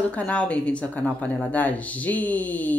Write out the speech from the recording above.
Do canal, bem-vindos ao canal Panela da Gi.